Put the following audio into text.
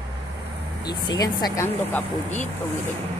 Y siguen sacando capullitos, miren.